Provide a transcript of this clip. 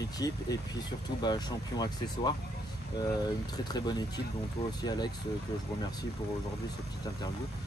Équipe et puis surtout champion accessoire. Une très très bonne équipe, dont toi aussi Alex, que je remercie pour aujourd'hui cette petite interview.